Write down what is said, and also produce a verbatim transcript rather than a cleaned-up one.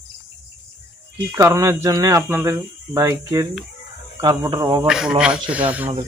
কি কারণের জন্য আপনাদের বাইকের কার্বোরেটর ওভারফ্লো হয় সেটা আপনাদের।